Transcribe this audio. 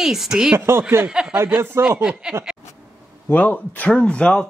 Steve. Okay, I guess so. Well, turns out